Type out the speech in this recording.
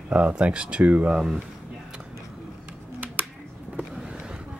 Thanks to